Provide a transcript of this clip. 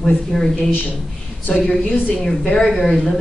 With irrigation. So you're using your very, very limited.